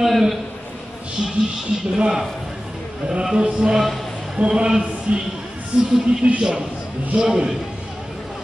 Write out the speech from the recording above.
Numer 32 Radosław Kowalski, Suzuki 1000, Żory.